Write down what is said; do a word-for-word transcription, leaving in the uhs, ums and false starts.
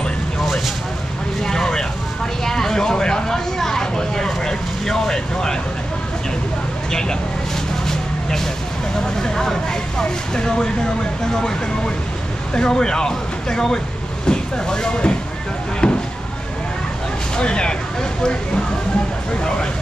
香未？香未啊？香未啊？香未？香来，来，来，来，来，等到尾，等到尾，等到尾，等到尾，等到尾，等到尾啊！等到尾，再回到尾。哎呀，回头来。